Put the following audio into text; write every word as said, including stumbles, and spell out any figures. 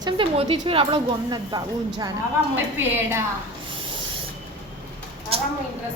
ચમ તે મોતીચૂર આપણા ગોમના જ ભાવ ઊંઝાના. ખાવામાં પેડા ખાવામાં ઇન્ટરેસ્ટ.